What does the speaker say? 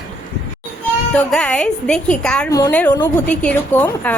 তো গাইস দেখি কার মনের অনুভূতি কিরকম।